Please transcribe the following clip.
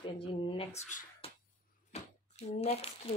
हैं जी नेक्स्ट।